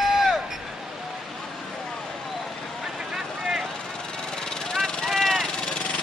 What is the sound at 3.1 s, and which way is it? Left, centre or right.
Vehicle, centre.